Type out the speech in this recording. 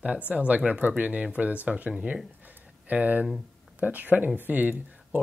That sounds like an appropriate name for this function here. And fetch trending feed will